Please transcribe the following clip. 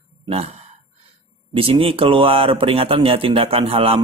Nah, di sini keluar peringatannya tindakan halaman.